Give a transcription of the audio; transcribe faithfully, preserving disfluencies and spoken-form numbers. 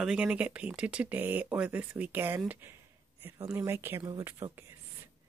Probably gonna get painted today or this weekend. If only my camera would focus.